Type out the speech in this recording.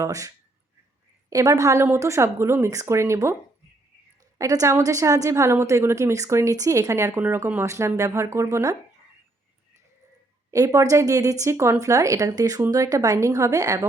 রস। এবার ভালো মতো সবগুলো মিক্স করে নেব। একটা চামচের সাহায্যে ভালো মতো এগুলোকে মিক্স করে নিচ্ছি। এখানে আর কোনো রকম মশলা আমি ব্যবহার করব না। এই পর্যায়ে দিয়ে দিচ্ছি কর্নফ্লাওয়ার, এটাতে সুন্দর একটা বাইন্ডিং হবে এবং